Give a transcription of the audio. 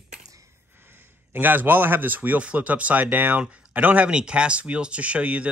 And guys, while I have this wheel flipped upside down, I don't have any cast wheels to show you.